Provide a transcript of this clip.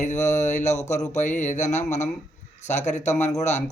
5,001 రూపాయి ఏదైనా మనం సహకరిస్తామని కూడా.